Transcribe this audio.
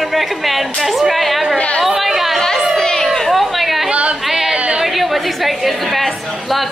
Recommend best ride ever. Yes. Oh my god. Best thing. Oh my god. Loved I had no idea what to expect. It's the best. Love.